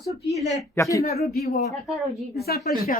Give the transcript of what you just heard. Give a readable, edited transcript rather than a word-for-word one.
Osób ile się narobiło. Jaka rodzina? Zapal świat.